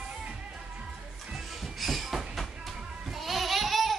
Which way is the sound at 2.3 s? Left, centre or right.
Centre.